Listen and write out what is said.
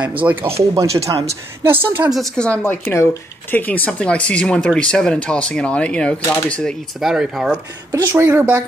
Like a whole bunch of times. Now, sometimes that's because I'm like, you know, taking something like CZ-137 and tossing it on it, you know, because obviously that eats the battery power up. But just regular back.